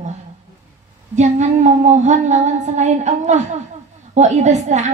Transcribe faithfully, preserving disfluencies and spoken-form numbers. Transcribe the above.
Jangan memohon lawan selain Allah. Wa idza.